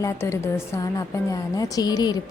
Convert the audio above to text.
ഇല്ലാത്തൊരു ദിവസമാണ്. അപ്പം ഞാൻ ചീര.